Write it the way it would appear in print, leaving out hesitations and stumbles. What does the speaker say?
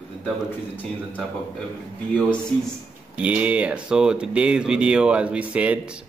The double Trizzy teams on top of VOCs. Yeah, so today's video, as we said,